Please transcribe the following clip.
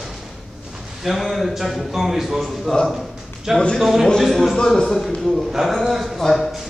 Тя му е чак октомври изложбата. Чак октомври може ли да дойда след като... Да. Ай.